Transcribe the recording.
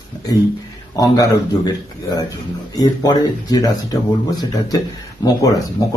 এই অঙ্গারক যোগের জন্য। এরপরে যে রাশিটা বলবো সেটা হচ্ছে মকর রাশি। মকর।